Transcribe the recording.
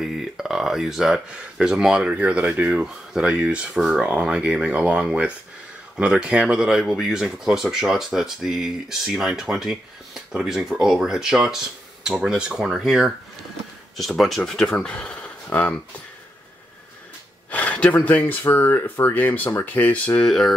I use that. There's a monitor here that I use for online gaming, along with another camera that I will be using for close-up shots. That's the C920 that I'll be using for overhead shots. Over in this corner here, just a bunch of different things for games. Some are cases or